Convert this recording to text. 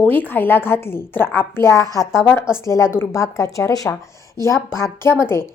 पोळी खायला घातली तर आपल्या हातावर असलेल्या दुर्भाग्याच्या रेषा ह्या भाग्यामध्ये.